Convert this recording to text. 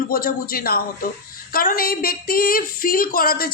বোঝাবুঝি না হতো। কারণ এই ব্যক্তি ফিল করাতে।